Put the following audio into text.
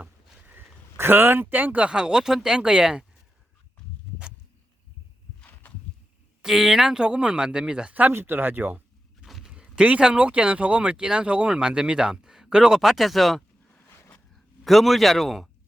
큰 탱크 한 5톤 탱크에 진한 소금을 만듭니다. 30도로 하죠. 더 이상 녹지 않은 소금을 진한 소금을 만듭니다. 그리고 밭에서 그물자루.